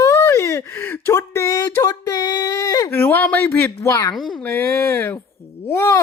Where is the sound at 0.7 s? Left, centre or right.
Left.